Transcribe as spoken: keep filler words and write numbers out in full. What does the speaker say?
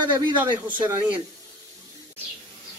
De vida de José Daniel.